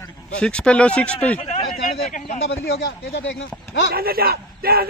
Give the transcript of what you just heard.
6 पे लो, 6 पे। बंदा बदली हो गया, तेजा देखना ना।